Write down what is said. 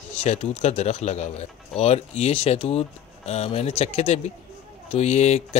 शहतूत का दरख्त लगा हुआ है और ये शहतूत मैंने चखे थे अभी, तो ये।